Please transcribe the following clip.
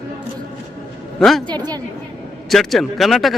हाँ? चडचण। चडचन, कर्नाटक।